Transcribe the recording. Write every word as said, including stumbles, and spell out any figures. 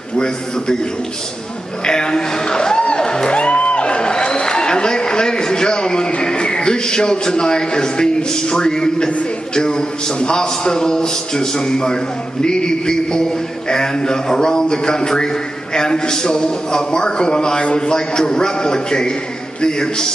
With the Beatles. And, and la- ladies and gentlemen, this show tonight is being streamed to some hospitals, to some uh, needy people, and uh, around the country. And so uh, Marco and I would like to replicate the